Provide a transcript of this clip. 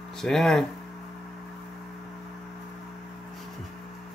Say hi.